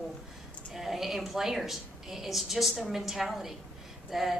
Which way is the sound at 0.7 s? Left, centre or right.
Centre.